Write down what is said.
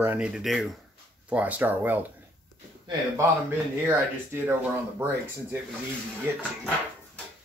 I need to do before I start welding. Okay, the bottom bend here I just did over on the brake since it was easy to get to.